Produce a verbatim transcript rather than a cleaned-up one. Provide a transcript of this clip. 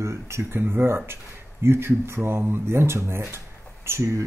To convert YouTube from the internet to